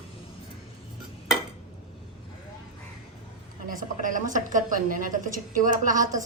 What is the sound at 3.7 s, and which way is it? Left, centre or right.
A woman's voice, right.